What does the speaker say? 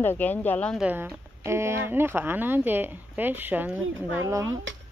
Được cái giờ lên được nè khỏi nó chị bé sợ được lo.